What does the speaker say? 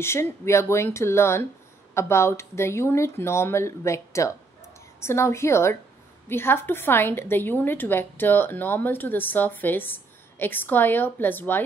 We are going to learn about the unit normal vector. So now here we have to find the unit vector normal to the surface x square plus y